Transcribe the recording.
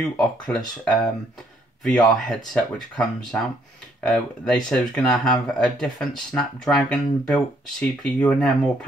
Oculus VR headset which comes out. They said it was going to have a different Snapdragon built CPU in there, more